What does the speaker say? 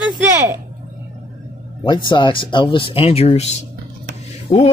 Is it? White Sox, Elvis Andrus. Ooh,